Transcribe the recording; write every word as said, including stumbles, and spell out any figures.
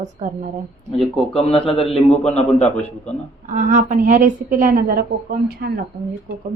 करणार आहे. म्हणजे कोकम नसला तर लिंबू पण आपण टाकू शकतो ना? हां, पण ह्या रेसिपीला ना जरा कोकम छान लागतो, म्हणजे कोकम.